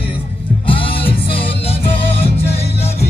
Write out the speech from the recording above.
Al sol la noche y la